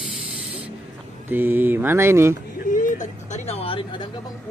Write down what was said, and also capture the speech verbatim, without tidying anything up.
Di mana ini? Tadi, tadi nawarin ada nggak bang?